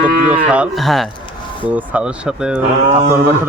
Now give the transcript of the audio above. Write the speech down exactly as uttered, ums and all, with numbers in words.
প্রিয় স্যার। হ্যাঁ। তো স্যারের সাথে আপনার সাথে।